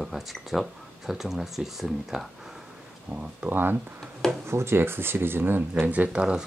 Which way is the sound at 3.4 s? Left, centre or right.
Right.